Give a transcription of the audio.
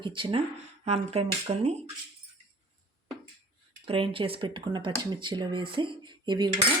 ఇచ్చిన ఆనపకాయ ముక్కల్ని గ్రైండ్ చేసి పెట్టుకున్న పచ్చిమిర్చిలో వేసి ఇవి కూడా.